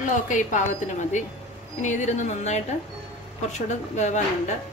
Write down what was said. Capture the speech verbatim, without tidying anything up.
വെള്ളമൊക്കെ ഈ പാകത്തിന് മതി. ഇനി ഇതിരുന്ന് നന്നായിട്ട് കുറച്ചുകൂടെ വേവാനുണ്ട്.